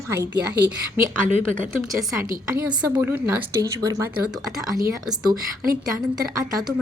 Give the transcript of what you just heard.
माहिती आहे, मी आलोय बघा तुमच्यासाठी. आणि असं बोलून ना स्टेजवर मात्र तो आता आलेला असतो आणि त्यानंतर आता तो.